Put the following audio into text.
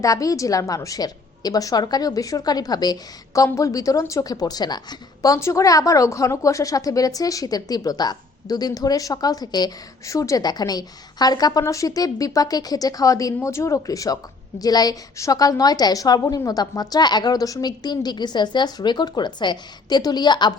দাবি জেলার মানুষের। এবার সরকারি ও বেসরকারিভাবে কম্বল বিতরণ চোখে পড়ছে না। পঞ্চগড়ে আবারও ঘন কুয়াশার সাথে বেড়েছে শীতের তীব্রতা। দুদিন ধরে সকাল থেকে সূর্যের দেখা নেই। হাড় কাঁপানো শীতে বিপাকে খেটে খাওয়া দিনমজুর ও কৃষক। জেলায় সকাল 9টায় সর্বনিম্ন তাপমাত্রা 11.3 degree Celsius record করেছে তেঁতুলিয়া আবহাওয়া।